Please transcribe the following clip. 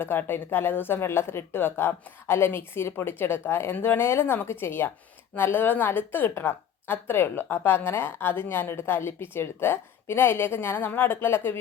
കേട്ടോ. ഇനി തലേദിവസം വെള്ളത്തിലിട്ട് വെക്കാം, അല്ലെ മിക്സിയിൽ പൊടിച്ചെടുക്കാം, എന്ത് വേണേലും നമുക്ക് ചെയ്യാം. നല്ലതുപോലെ നലുത്ത് കിട്ടണം, അത്രയേ ഉള്ളൂ. അപ്പോൾ അങ്ങനെ അത് ഞാനെടുത്ത് അലിപ്പിച്ചെടുത്ത് പിന്നെ അതിലേക്ക് ഞാൻ നമ്മൾ അടുക്കളയിലൊക്കെ.